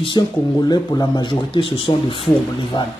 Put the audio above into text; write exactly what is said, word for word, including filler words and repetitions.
Musiciens congolais, pour la majorité, ce sont des fourbes, les vannes.